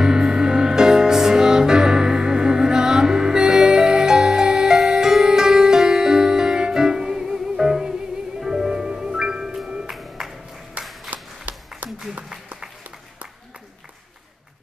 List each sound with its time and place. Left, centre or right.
0.0 s music: centre
9.8 s music: centre
10.8 s a sound: right